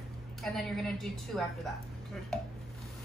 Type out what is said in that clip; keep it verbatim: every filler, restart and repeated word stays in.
And then you're gonna do two after that. Okay.